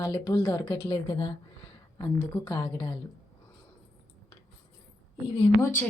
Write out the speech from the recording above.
మల్లెపూలు దొరకట్లేదు కదా, అందుకు కాగడాలు. ఇవేమో.